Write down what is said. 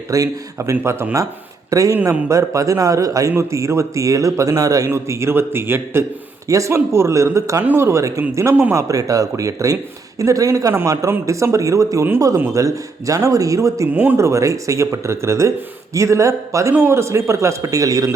Train அப்படின்னு பார்த்தோம்னா train number 16527, 16528 யஸ்வந்த்பூர்லேருந்து Kannur வரைக்கும் தினமும் ஆப்ரேட் ஆகக்கூடிய ட்ரெயின். இந்த ட்ரெயினுக்கான மாற்றம் டிசம்பர் 29 முதல் ஜனவரி 23 வரை செய்யப்பட்டிருக்கிறது. இதில் 11 ஸ்லீப்பர் கிளாஸ் பெட்டிகள் இருந்தது.